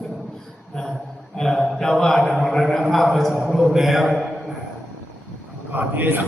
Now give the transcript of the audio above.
นะ เจ้าวาดมรณภาพไปสองรูปแล้ว ก่อนที่